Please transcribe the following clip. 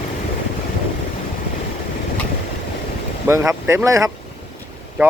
เบิ่งครับเต็มเลยครับ จ